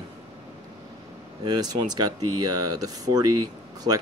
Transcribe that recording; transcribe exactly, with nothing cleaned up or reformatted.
And this one's got the uh, the forty.